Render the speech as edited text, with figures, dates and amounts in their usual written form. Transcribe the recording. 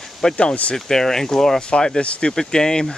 But don't sit there and glorify this stupid game.